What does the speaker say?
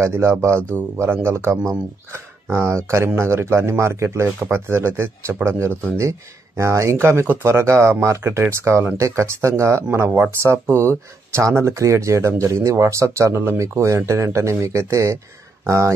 ఆదిలాబాదు, వరంగల్, ఖమ్మం, కరీంనగర్ ఇట్లా అన్ని మార్కెట్ల యొక్క పత్తి ధరలు అయితే చెప్పడం జరుగుతుంది. ఇంకా మీకు త్వరగా మార్కెట్ రేట్స్ కావాలంటే ఖచ్చితంగా మన WhatsApp channel create చేయడం జరిగింది. వాట్సాప్ ఛానల్లో మీకు వెంటనే మీకైతే.